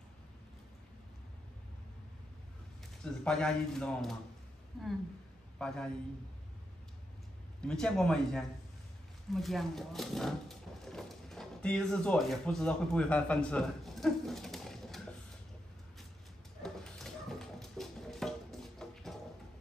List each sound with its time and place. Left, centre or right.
3.0 s a man's voice: centre
7.6 s a man's voice: centre
16.6 s a sound: centre